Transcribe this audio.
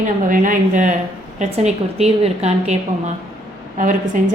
நம்ம வேணால் இந்த பிரச்சனைக்கு ஒரு தீர்வு இருக்கான்னு கேட்போமா? அவருக்கு செஞ்ச.